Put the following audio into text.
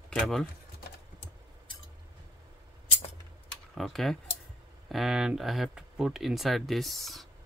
cable. Okay, and I have to put inside this.